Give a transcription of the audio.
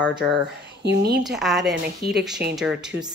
Charger, you need to add in a heat exchanger to